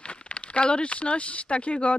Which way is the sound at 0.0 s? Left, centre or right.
Left.